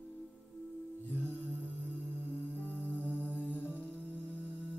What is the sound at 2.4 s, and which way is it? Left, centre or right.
Music, left.